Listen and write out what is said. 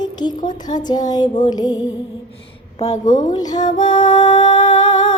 কি কথা যায় বলে পাগল হাওয়া।